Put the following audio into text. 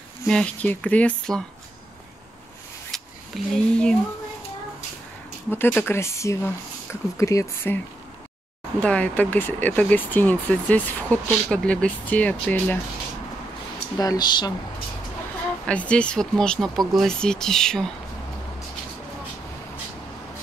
Мягкие кресла. Блин. Вот это красиво, как в Греции. Да, это гостиница. Здесь вход только для гостей отеля. Дальше. А здесь вот можно поглазеть еще.